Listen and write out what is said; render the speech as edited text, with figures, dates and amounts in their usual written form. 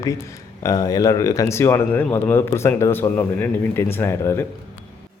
எல்லோரும் கன்சீவ் ஆனது மொதல் மொதல் புருஷன்கிட்ட தான் சொல்லணும் அப்படின்னு நிவின் டென்ஷன் ஆகிடுறாரு.